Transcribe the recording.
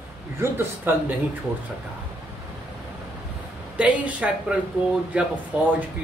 युद्ध स्थल नहीं छोड़ सका। 23 अप्रैल को जब फौज की